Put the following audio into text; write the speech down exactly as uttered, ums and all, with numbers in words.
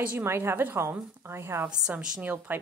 You might have at home. I have some chenille pipe.